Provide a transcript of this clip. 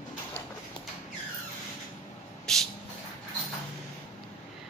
Psst.